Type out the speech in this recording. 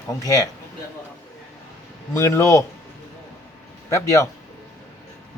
ของแท้10,000 โล แป๊บเดียว